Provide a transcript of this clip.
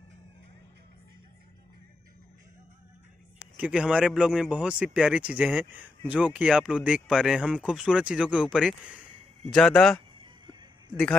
क्योंकि हमारे ब्लॉग में बहुत सी प्यारी चीज़ें हैं जो कि आप लोग देख पा रहे हैं। हम खूबसूरत चीज़ों के ऊपर ही ज़्यादा दिखा।